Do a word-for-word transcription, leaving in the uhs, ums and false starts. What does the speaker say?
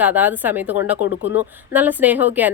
അതാത് സമയത്ത് കൊണ്ട് കൊടുക്കുന്നു. നല്ല സ്നേഹമൊക്കെയാണ്.